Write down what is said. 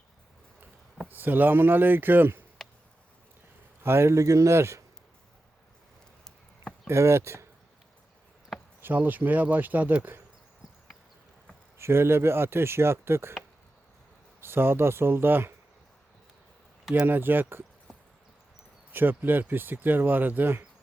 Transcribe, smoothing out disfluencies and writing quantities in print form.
Selamun aleyküm. Hayırlı günler. Evet. Çalışmaya başladık. Şöyle bir ateş yaktık. Sağda solda yanacak çöpler, pislikler vardı.